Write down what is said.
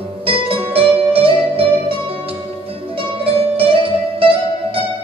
(no speech)